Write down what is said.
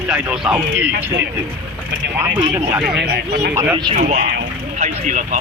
ไดโนเสาร์อีกชนิดหนึ่ง ขวามือนั่นไง มันมีชื่อว่าไทรซีราทอป